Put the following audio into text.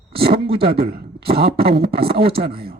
선구자들 좌파 우파 싸웠잖아요.